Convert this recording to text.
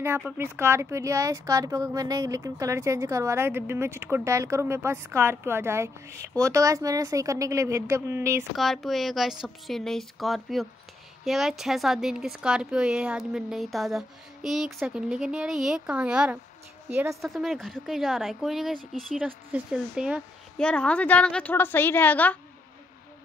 मैंने यहाँ पर अपनी स्कॉर्पियो लिया है। स्कॉर्पियो का मैंने लेकिन कलर चेंज करवा रहा है, जब भी मैं चिट कोड डायल करूँ मेरे पास स्कॉर्पियो आ जाए। वो तो गाइस मैंने सही करने के लिए भेज दिया अपनी नई स्कॉर्पियो। ये गाइस सबसे नई स्कॉर्पियो, ये गाइस 6-7 दिन की स्कॉर्पियो ये आज मैं नई ताज़ा। एक सेकंड, लेकिन यार ये कहाँ यार, ये रास्ता तो मेरे घर के जा रहा है। कोई नहीं गाइस इसी रास्ते से चलते हैं यार, यहाँ से जाना थोड़ा सही रहेगा।